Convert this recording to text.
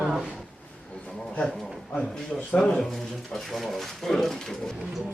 He, aynen. Sen hocam. Açıklama alalım. Buyurun.